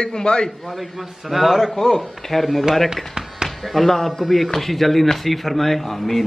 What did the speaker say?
भाई। वालेकुम अस्सलाम। मुबारक हो। खैर मुबारक, अल्लाह आपको भी एक खुशी जल्दी नसीब फरमाए। आमीन।